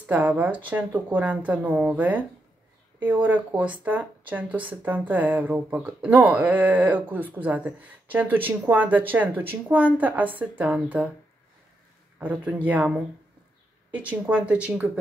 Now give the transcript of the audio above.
Costava 149 e ora costa 170 euro. No, scusate, 150, 150 a 70. Arrotondiamo. E 55.